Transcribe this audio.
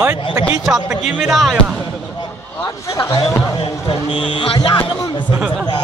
ฮ้ยตะกี้ช็อตตะกี้ไม่ได้ว่ะ หายากนะมึง